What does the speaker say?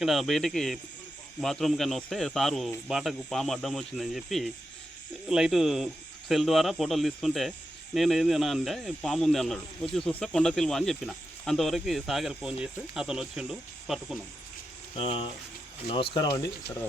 ఇక్కడ బయటికి బాత్రూమ్ కన్నా వస్తే సారు బాటకు పాము అడ్డం వచ్చిందని చెప్పి లైటు సెల్ ద్వారా ఫోటోలు తీస్తుంటే నేను ఏంది అంటే పాము ఉంది అన్నాడు. వచ్చి చూస్తే కొండ సిల్వ అని చెప్పిన. అంతవరకు సాగర్ ఫోన్ చేస్తే అతను వచ్చిండు, పట్టుకున్నాం. నమస్కారం అండి.